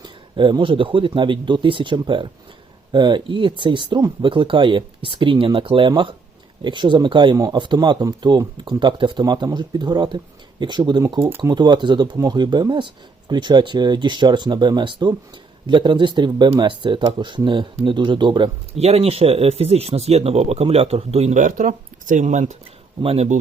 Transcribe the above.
Може доходити навіть до 1000 ампер. І цей струм викликає іскріння на клемах. Якщо замикаємо автоматом, то контакти автомата можуть підгорати. Якщо будемо комутувати за допомогою BMS, включати discharge на BMS, то для транзисторів BMS це також не дуже добре. Я раніше фізично з'єднував акумулятор до інвертора. В цей момент у мене був